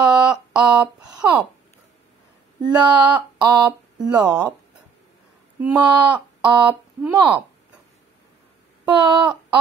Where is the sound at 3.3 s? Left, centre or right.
Centre.